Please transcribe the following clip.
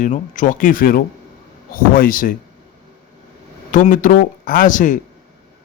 ચોકી ફેરો હોય છે. તો મિત્રો, આ છે.